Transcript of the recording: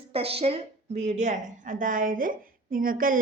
Special video ആണ്. അതായത് നിങ്ങൾക്ക്.